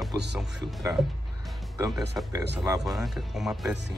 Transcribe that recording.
Na posição filtrar tanto essa peça alavanca como a pecinha.